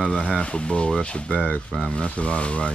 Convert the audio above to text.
Another half a bowl. That's a bag, family. That's a lot of rice.